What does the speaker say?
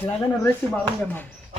लागन रेसी मारून घ्या मग.